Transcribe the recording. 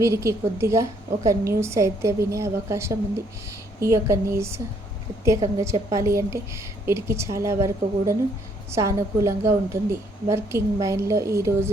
వీరికి కొద్దిగా ఒక న్యూస్ అయితే వినే అవకాశం ఉంది. ఈ యొక్క న్యూస్ ప్రత్యేకంగా చెప్పాలి అంటే వీరికి చాలా వరకు కూడాను సానుకూలంగా ఉంటుంది. వర్కింగ్ మైండ్లో ఈరోజు.